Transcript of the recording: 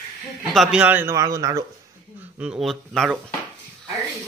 你把冰箱里那玩意儿给我拿走。嗯，我拿走。儿子。